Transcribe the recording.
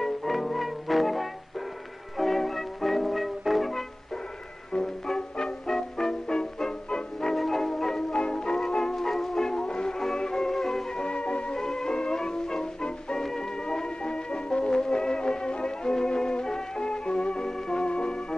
(no speech)